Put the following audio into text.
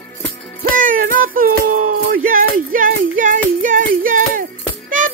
Playing a fool, yeah, yeah, yeah, yeah, yeah.